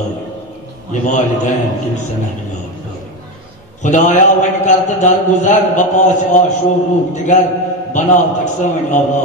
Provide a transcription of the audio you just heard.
یہ والدین تِم سنہری یادگار۔ خدایا، وۄنۍ کر تہٕ درگُزر، بپاسِ عاشورُک دِگر، بناو تکھ سٲنۍ اولاد۔